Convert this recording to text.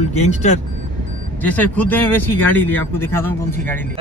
Gangster जैसे खुद है वैसी गाड़ी ली। आपको दिखाता हूँ कौन सी गाड़ी ली।